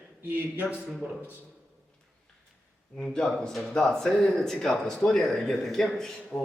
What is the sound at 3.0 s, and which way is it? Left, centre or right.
Speech, centre.